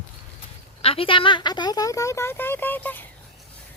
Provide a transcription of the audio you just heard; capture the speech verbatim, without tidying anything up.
อ่ะพี่แจมมาอ่ะได้ได้ได้ได้ได้ได้ได้